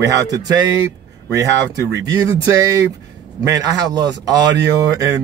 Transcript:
We have to tape, we have to review the tape. Man, I have lost audio in